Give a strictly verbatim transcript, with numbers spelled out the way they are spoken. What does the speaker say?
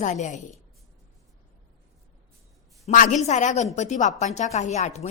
झाले आहे. मागील साऱ्या गणपती बाप्पांच्या काही आठवणी.